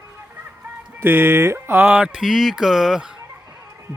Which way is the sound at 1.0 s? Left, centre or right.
Right.